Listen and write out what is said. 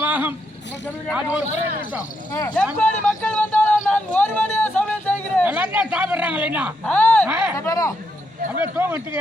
வாகம். அது ஒரு குறை இருக்கட்டும். எப்படி மக்கள் வந்தாலும் நான் ஒருவனே சமையல் செய்கிறேன். எல்லாரும் சாப்பிடுறாங்களே என்ன? ஆ, அப்படியே தூங்கத்துக்கு.